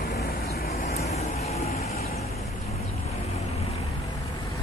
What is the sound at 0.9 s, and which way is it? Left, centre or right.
Vehicle, left.